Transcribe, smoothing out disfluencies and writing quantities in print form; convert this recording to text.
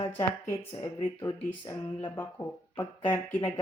Jacket, so every 2 days ang laba ko. Pagka